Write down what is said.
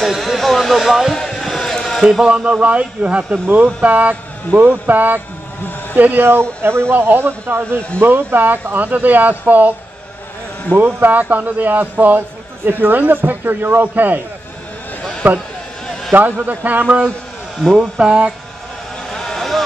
People on the right, people on the right, you have to move back, video, everyone, all the photographers, move back onto the asphalt, move back onto the asphalt. If you're in the picture, you're okay. But guys with the cameras, move back.